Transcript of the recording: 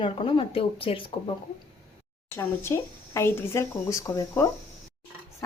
ನೋಡಿಕೊಂಡು ಮತ್ತೆ ಉಪ್ಪು ಸೇರಿಸ್ಕೋಬೇಕು. ಮುಚ್ಚಿ 5 ವಿಸಲ್ ಕೂಗಿಸ್ಕೋಬೇಕು.